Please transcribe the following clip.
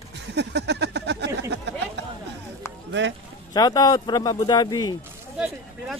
Shout out from Abu Dhabi.